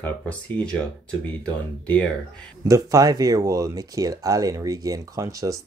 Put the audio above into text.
Procedure to be done there. The 5-year-old Mikail Allen regained consciousness.